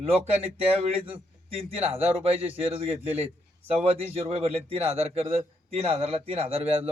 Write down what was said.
लोकांनी त्यावेळी 3-3 हजार रुपयाचे शेअर्स घेतलेले आहेत. 325 रुपये भरले, 3000 कर्ज, 3000ला 3000 व्याज.